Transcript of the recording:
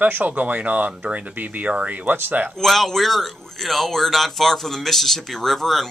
Special going on during the BBRE. What's that? Well, we're not far from the Mississippi River, and